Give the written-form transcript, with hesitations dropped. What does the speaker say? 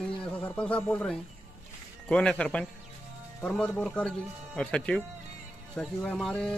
नहीं है, ऐसा सरपंच साहब बोल रहे हैं। कौन है सरपंच? प्रमोद बोरकर जी। और सचिव? सचिव है हमारे।